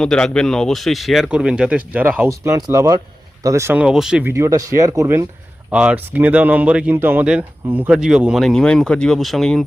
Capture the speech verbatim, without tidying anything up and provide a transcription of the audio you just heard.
মধ্যে রাখবেন না, অবশ্যই শেয়ার করবেন, যাতে যারা হাউস প্লান্টস লাভার তাদের সঙ্গে অবশ্যই ভিডিওটা শেয়ার করবেন। আর স্ক্রিনে দেওয়া নম্বরে কিন্তু আমাদের মুখার্জিবাবু, মানে নিমাই মুখার্জিবাবুর সঙ্গে কিন্তু।